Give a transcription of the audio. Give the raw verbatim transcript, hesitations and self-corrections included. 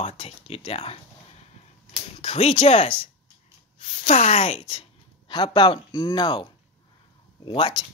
I'll take you down. Creatures! Fight! How about no? What?